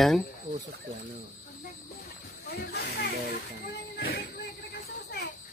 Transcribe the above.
Yan. Usok yan, no? Volcan.